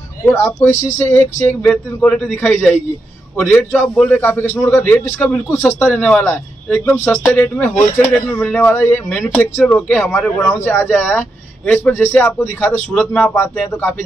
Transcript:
और आपको इसी से एक से एक बेहतरीन क्वालिटी दिखाई जाएगी। और रेट जो आप बोल रहे हैं काफी कस्टमर का रेट इसका बिल्कुल सस्ता रहने वाला है, एकदम सस्ते रेट में, होलसेल रेट में मिलने वाला है। ये मैन्युफैक्चर होके हमारे गोडाउन से आ जाया है। इस पर जैसे आपको दिखाते सूरत में आप आते हैं तो काफी।